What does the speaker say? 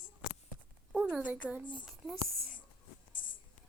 Bunu da görmediniz.